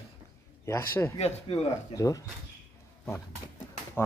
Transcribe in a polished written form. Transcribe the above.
Yaxshi. Tugatib beraver ekan. Zo'r. Mana.